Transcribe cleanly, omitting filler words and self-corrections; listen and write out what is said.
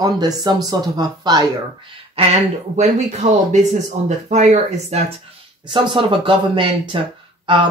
Under some sort of a fire. And when we call business under fire, is that some sort of a government